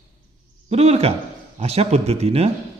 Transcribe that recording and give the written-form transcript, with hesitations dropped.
बरोबर का? अशा पद्धतीनं.